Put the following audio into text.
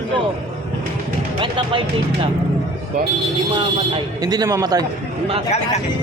Ko. Kahit na 5 days lang. Hindi mamamatay. Hindi na mamatay. Galing.